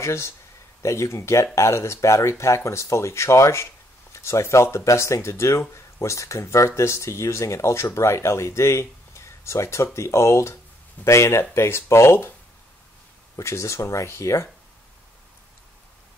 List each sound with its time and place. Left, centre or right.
0.0 s speech: left
13.4 s speech: left